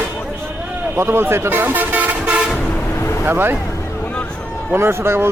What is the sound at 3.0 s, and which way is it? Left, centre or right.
Vehicle, left.